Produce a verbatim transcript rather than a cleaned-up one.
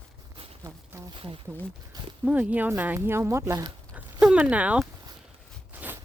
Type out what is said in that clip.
ของปลาใส่ถุง มือเหี่ยวหนาเหี่ยวหมดล่ะ มันหนาว